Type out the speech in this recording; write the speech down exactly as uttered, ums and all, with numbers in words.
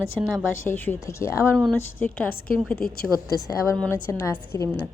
হচ্ছে না বাসায় শুয়ে থাকি, আবার মনে হচ্ছে যে একটু আইসক্রিম খেতে ইচ্ছে করতেছে, আবার মনে হচ্ছে না আইসক্রিম না।